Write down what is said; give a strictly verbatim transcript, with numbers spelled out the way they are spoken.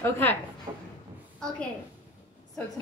Okay. Okay. So.